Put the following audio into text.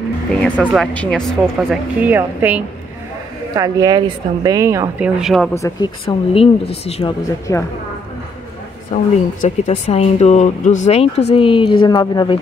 Tem essas latinhas fofas aqui, ó. Tem talheres também, ó. Tem os jogos aqui que são lindos, esses jogos aqui, ó. São lindos. Aqui tá saindo R$ 219,99.